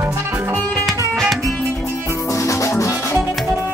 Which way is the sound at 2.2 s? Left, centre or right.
Left.